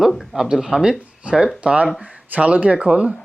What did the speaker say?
আব্দুল হামিদ সাহেব, তার শালকই এখন।